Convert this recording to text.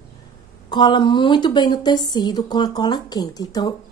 Cola muito bem no tecido com a cola quente. Então,